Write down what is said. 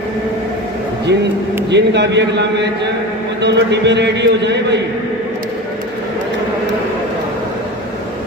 जिनका भी अगला मैच है वो दोनों टीमें रेडी हो जाएं भाई।